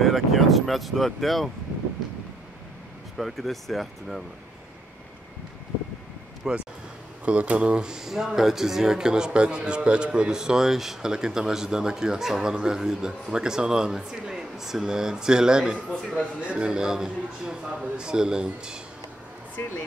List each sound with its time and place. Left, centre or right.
0.0 s speech: centre
3.2 s speech: centre
6.4 s speech: centre
7.2 s speech: right
19.6 s speech: left